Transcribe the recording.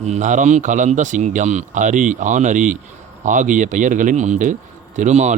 நரம் கலந்த சிங்கம், அரி, ஆனரி ஆகிய பெயர்களின் உண்டு. திருமால்.